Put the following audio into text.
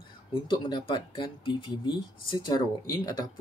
Untuk mendapatkan PPV secara walk-in ataupun